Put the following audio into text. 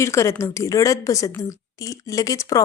करत नव्हती, रडत बसत नव्हती, लगेच.